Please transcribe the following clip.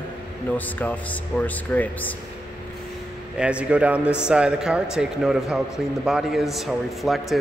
No scuffs or scrapes. As you go down this side of the car, take note of how clean the body is, how reflective.